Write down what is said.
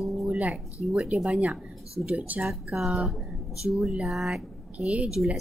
Julat. Keyword dia banyak. Sudut cakar, julat, okey, julat.